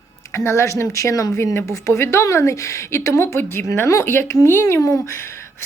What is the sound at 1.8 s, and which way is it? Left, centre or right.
Speech, left.